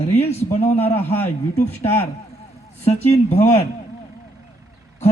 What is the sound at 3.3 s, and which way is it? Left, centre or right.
Speech, left.